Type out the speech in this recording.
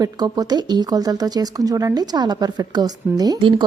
పెట్టుకోకపోతే ఈ కొలతలతో చేసుకుని చూడండి, చాలా పర్ఫెక్ట్ గా వస్తుంది. దీనికోసం